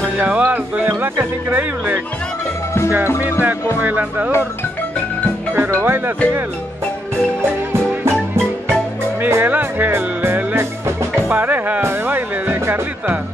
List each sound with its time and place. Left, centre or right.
0.2 s music: right
1.5 s speech: right
3.2 s speech: right
5.9 s music: right
9.2 s music: right
11.2 s speech: right